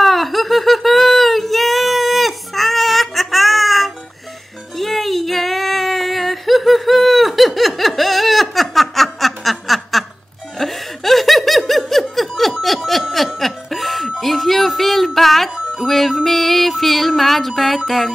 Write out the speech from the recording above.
Yes! Yeah, yeah! If you feel bad with me, feel much better.